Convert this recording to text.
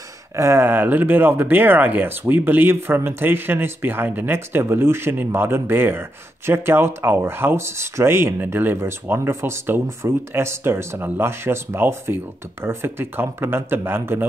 A little bit of the beer, I guess. We believe fermentation is behind the next evolution in modern beer. Check out our house strain. It delivers wonderful stone fruit esters and a luscious mouthfeel to perfectly complement the mango.